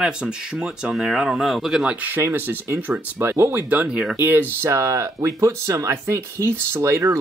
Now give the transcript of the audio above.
Have some schmutz on there. I don't know. Looking like Sheamus's entrance. But what we've done here is we put some, I think, Heath Slater